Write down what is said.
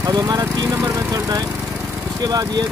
अब हमारा 3 नंबर में चल रहा है। उसके बाद ये।